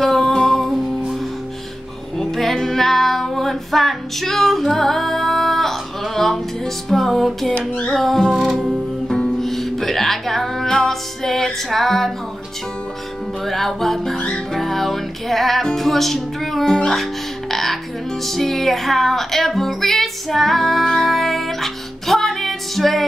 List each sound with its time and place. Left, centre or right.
0.0 s music: centre
2.1 s female singing: centre
7.9 s music: centre
13.5 s music: centre